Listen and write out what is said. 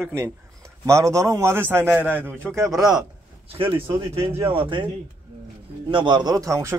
Кунин, бародарон, омаде сайнай райду чока, брат, хеле соди тенҷи аматен. Ина, бародаро, тамошо.